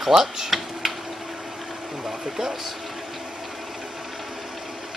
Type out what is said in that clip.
Clutch, and off it goes.